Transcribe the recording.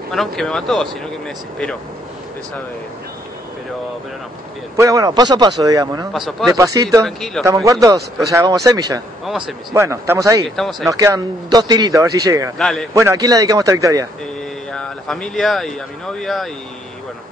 Bueno, que me mató, sino que me desesperó. Usted sabe, pero no, bien. Bueno, paso a paso, digamos, ¿no? Paso a paso, Despacito. Sí, tranquilo. ¿Estamos en cuartos? O sea, vamos a semi ya. Vamos a semi, sí. Bueno, estamos ahí. Sí, estamos ahí. Nos quedan dos tiritos, a ver si llega. Dale. Bueno, ¿a quién le dedicamos esta victoria? A la familia y a mi novia y bueno.